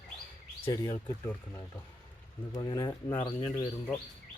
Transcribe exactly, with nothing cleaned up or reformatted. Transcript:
ചെടികൾക്ക് ഇട്ട് കൊടുക്കണം കേട്ടോ. ഇന്നിപ്പോൾ ഇങ്ങനെ നിറഞ്ഞിട്ട് വരുമ്പോൾ.